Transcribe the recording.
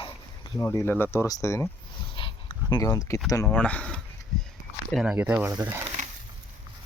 ನೋಡಿ, ಇಲ್ಲೆಲ್ಲ ತೋರಿಸ್ತಾ ಇದ್ದೀನಿ. ಹಾಗೆ ಒಂದು ಕಿತ್ತು ನೋಡೋಣ ಏನಾಗಿದೆ ಒಳಗಡೆ.